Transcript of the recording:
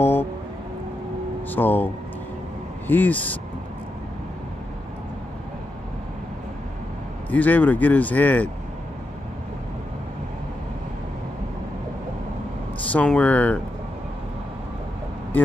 So he's able to get his head somewhere, you